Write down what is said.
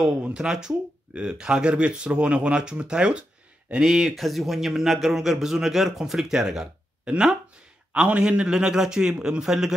እንትናችሁ ከሀገር ቤቱ ስለሆነ ሆናችሁ የምታዩት፣ እኔ ከዚህ ሆኜ የምናገረው ነገር ብዙ ነገር conflict ያደርጋል። እና አሁን ይሄንን ልነግራችሁ የምፈልገው።